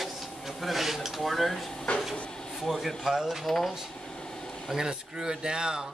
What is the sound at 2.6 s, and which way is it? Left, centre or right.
Speech, centre.